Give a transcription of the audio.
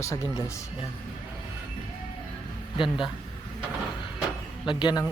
Basagin guys. Ayan. Ganda. Lagyan ng